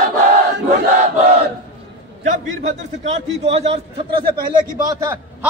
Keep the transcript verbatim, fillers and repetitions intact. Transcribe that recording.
जब वीरभद्र सरकार थी दो हज़ार सत्रह से पहले की बात है।